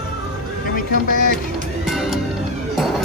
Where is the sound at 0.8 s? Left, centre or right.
Left.